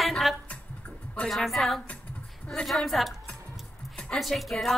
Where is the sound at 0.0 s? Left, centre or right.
Centre.